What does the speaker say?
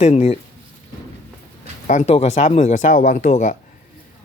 ตึงนี่ บางโตก็ 3 มื้อก็เซา บางโตก็